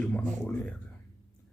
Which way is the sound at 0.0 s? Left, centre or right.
Centre.